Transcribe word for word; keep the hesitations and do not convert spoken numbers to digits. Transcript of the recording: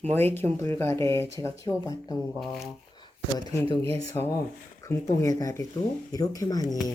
뭐 에키움 불가레 제가 키워봤던 거 또 등등 해서 금꽁의 다리도 이렇게 많이.